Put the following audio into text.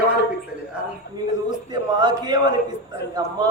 ఏమనిపిస్తలేదా? నిన్ను చూస్తే మాకేమనిపిస్తుంది అమ్మా.